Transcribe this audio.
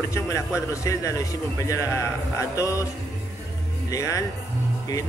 Echamos las cuatro celdas, lo hicimos pelear a todos, legal. Y